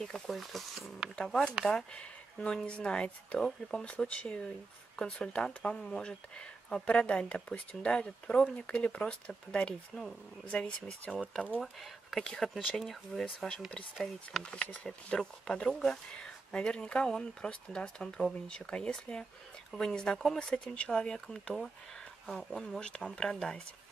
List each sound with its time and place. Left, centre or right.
0.0 s speech: centre
1.1 s speech: centre
2.0 s speech: centre
11.6 s speech: centre
14.4 s speech: left; by 16.0 s centre
16.2 s speech: centre
20.3 s speech: centre
22.8 s speech: centre